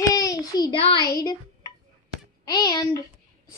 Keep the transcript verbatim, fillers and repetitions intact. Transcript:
He, he died, and.